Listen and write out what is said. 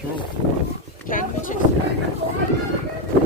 Kendini çeksin.